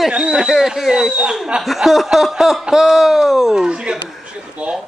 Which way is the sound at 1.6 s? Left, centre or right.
Centre.